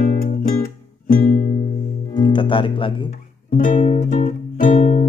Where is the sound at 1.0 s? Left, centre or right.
Left.